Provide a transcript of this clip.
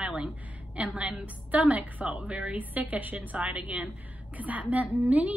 And my stomach felt very sickish inside again, because that meant Minnie